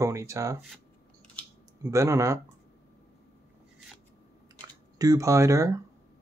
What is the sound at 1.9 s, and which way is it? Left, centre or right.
Speech, centre.